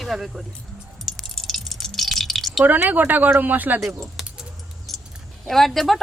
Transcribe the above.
কিভাবে করি। ফোড়নে গোটা গরম মশলা দেব। এবার দেব।